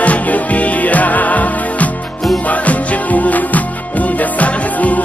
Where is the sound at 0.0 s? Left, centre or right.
Left.